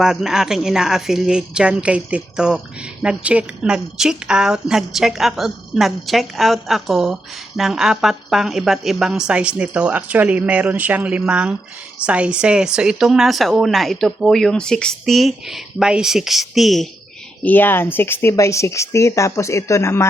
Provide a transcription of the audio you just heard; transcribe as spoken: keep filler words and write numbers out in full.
Na aking ina-affiliate dyan kay TikTok. Nag-check, nag-check out, nag-check out, nag-check out ako ng apat pang iba't ibang size nito. Actually, meron siyang limang sizes. So, itong nasa una, ito po yung sixty by sixty. Yan, sixty by sixty. Tapos ito naman,